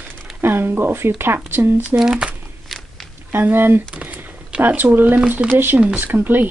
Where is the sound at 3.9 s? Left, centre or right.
Right.